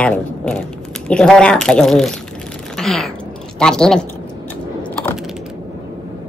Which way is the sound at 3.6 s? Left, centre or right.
Centre.